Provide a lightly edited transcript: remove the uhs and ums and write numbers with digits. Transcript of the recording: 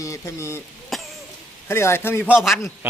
ถ้ามีเขาเรียกอะไรถ้ามีพ่อพันธุ์